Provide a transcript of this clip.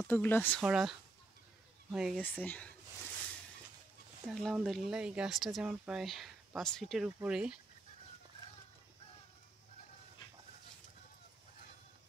কতগুলো ছড়া হয়ে গেছে। আলহামদুলিল্লাহ এই গাছটা যেমন প্রায় 5 ফিটের উপরে।